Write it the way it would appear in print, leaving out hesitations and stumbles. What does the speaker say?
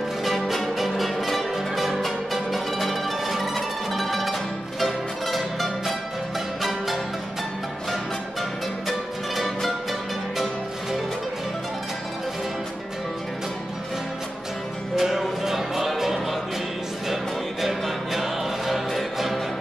Que una paloma triste muy de mañana le va.